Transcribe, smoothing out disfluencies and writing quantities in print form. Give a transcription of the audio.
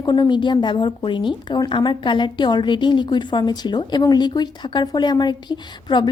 কোনো মিডিয়াম ব্যবহার করিনি, কারণ আমার কালারটি অলরেডি লিকুইড ফর্মে ছিল এবং লিকুইড থাকার ফলে আমার একটি প্রবলেম।